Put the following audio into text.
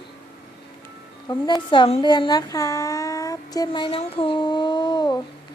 ผมได้2 เดือนแล้วครับใช่ไหมน้องภู